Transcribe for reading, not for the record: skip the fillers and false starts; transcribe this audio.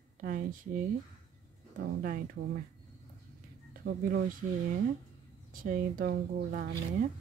တိုင်ရှိ3တိုင်ထိုးမယ်။ထိုးပြီးလို့ရှိရင်ချိန်3ခုလာမယ်။